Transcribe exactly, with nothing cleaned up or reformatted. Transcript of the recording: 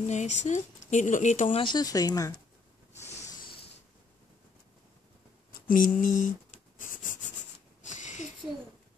来是，你你懂他是谁吗？Mini。